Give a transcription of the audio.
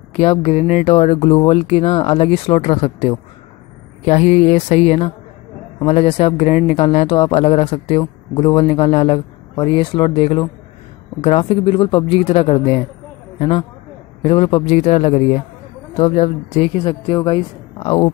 कि आप ग्रेनेड और ग्लू वॉल की ना अलग ही स्लॉट रख सकते हो। क्या ही ये सही है ना, मतलब जैसे आप ग्रेनेड निकालना है तो आप अलग रख सकते हो, ग्लू वॉल निकालना है अलग। और ये स्लॉट देख लो, ग्राफिक बिल्कुल पबजी की तरह कर दिए हैं, है ना, बिल्कुल पबजी की तरह लग रही है। तो अब जब देख ही सकते हो गाइस।